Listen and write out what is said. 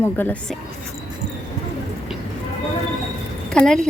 మొగ్గలు వస్తాయి. కలర్.